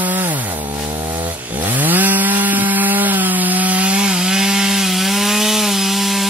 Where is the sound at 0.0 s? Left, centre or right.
Right.